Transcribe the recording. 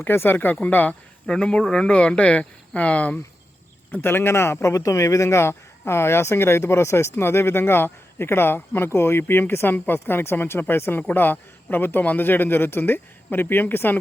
ఒకేసారి కాకుండా రెండు అంటే తెలంగాణ ప్రభుత్వం ఏ విధంగా యాసంగి రైతు భరోసా ఇస్తుందో అదేవిధంగా ఇక్కడ మనకు ఈ పిఎం కిసాన్ పథకానికి సంబంధించిన పైసలను కూడా ప్రభుత్వం అందజేయడం జరుగుతుంది. మరి పిఎం కిసాన్.